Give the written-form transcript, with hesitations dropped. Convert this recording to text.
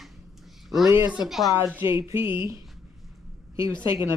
Liz surprised JP. He was taking a